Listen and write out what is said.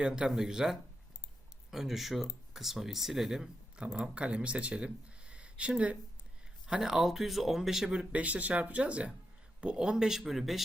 Yöntem de güzel. Önce şu kısmı bir silelim. Tamam, kalemi seçelim. Şimdi hani 600'ü 15'e bölüp 5 ile çarpacağız ya. Bu 15 bölü 5.